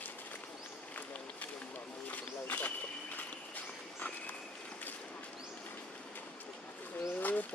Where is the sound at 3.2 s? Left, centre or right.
Left.